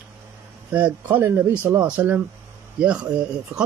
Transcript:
فقال النبي صلى الله عليه وسلم فقال.